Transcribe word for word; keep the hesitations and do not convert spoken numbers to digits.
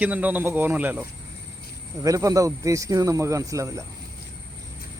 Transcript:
ക്കുന്നുണ്ടോ നമുക്ക് ഓർമ്മയില്ലല്ലോ. ഇവരിപ്പോൾ എന്താ ഉദ്ദേശിക്കുന്നത് നമുക്ക് മനസ്സിലാവില്ല.